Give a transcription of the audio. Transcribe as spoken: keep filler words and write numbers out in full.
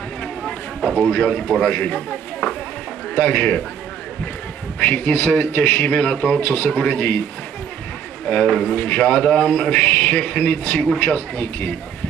A bohužel i poražení. Takže všichni se těšíme na to, co se bude dít. Žádám všechny tři účastníky.